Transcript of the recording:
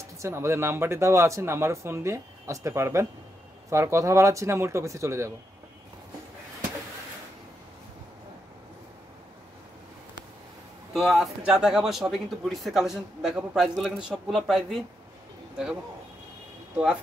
আসতেছেন, আমাদের নাম্বারটি দেওয়া আছে, নাম্বারে ফোন দিয়ে আসতে পারবেন। তো আর কথা বাড়াচ্ছি না, মূল টপিকে চলে যাব। তো আজকে যা দেখাবো সবই কিন্তু বুটিক্সের কালেকশন দেখাবো, প্রাইসগুলো কিন্তু সবগুলো প্রাইসই দেখাবো। তো আজকে।